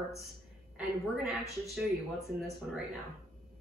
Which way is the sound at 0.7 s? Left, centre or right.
Centre.